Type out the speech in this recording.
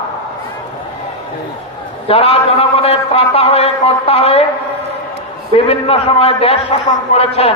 যারা জনগণের ত্রাতা হয়ে, কর্তা হয়ে বিভিন্ন সময় দেশ শাসন করেছেন।